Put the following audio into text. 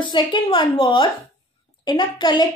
Second one was in a collective.